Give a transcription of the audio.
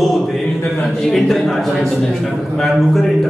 दो होते हैं, international, man Booker.